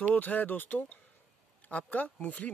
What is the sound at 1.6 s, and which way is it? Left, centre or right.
Speech, left.